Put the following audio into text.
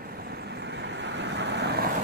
(no speech)